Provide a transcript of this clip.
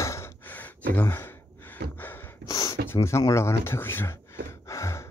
지금 정상 올라가는 태극기를.